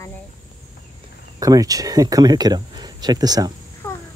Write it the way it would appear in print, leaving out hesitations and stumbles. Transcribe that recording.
Come here, come here, kiddo. Check this out.